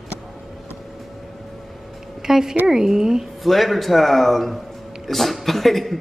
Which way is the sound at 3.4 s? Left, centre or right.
Centre.